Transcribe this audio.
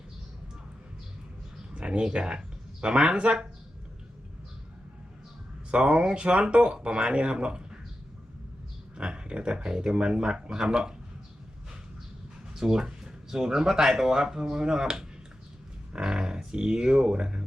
อันนี้ก็ประมาณสัก2 ช้อนโต๊ะประมาณนี้นะครับเนาะ แล้วแต่ไผ่ที่มันหมักนะครับเนาะ สูตรมันบ่ตายตัวครับพี่น้องครับ ซีอิ๊วนะครับ